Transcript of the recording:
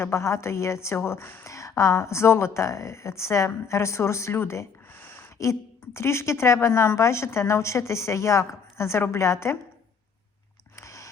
Багато є цього золота, це ресурс люди. І трішки треба нам, бачите, навчитися, як заробляти.